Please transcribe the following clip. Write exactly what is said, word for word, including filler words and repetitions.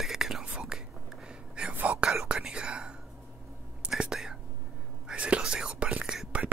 Deje que lo enfoque. Enfócalo, canija. Ahí está ya. Ahí se los dejo para el, que, para el